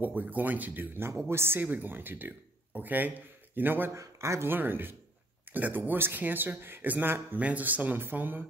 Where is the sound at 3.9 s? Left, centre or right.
Right.